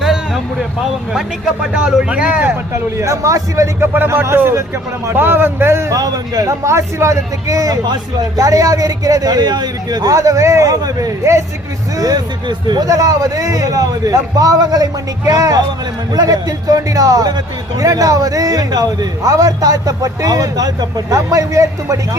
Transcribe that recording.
நம்முடைய பாவங்கள் மன்னிக்கப்பட்டால் ஒழிய மன்னிக்கப்பட்டால் ஒழிய நம் ஆசீர்வதிக்கப்பட நாம் மாட்டோம். ஆசீர்வதிக்கப்பட மாட்டோம். பாவங்கள் பாவங்கள் நம் ஆசீர்வாதத்துக்கு நம் ஆசீர்வாதத்துக்கு தடையாக இருக்கிறது. தடையாக இருக்கிறது. ஆகவே ஆகவே இயேசு கிறிஸ்து இயேசு கிறிஸ்து முதலாவது முதலாவது நம் பாவங்களை மன்னிக்க நம் பாவங்களை மன்னிக்க உலகத்தில் தோன்றினார். உலகத்தில் தோன்றினார். இரண்டாவது இரண்டாவது அவர் தாழ்த்தப்பட்டு அவர் தாழ்த்தப்பட்டு நம்மை உயர்த்தும்படிக்கு.